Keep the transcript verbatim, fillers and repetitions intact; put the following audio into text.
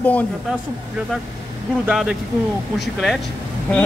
Bonde. Já tá, já tá grudado aqui com, com chiclete.